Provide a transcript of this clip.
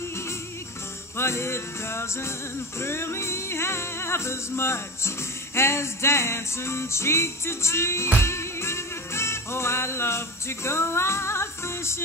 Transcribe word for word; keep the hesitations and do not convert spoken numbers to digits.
But it doesn't thrill me half as much as dancing cheek to cheek. Oh, I love to go out fishing.